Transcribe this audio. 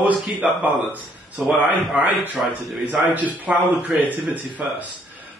Always keep that balance. So what I try to do is I just plough the creativity first.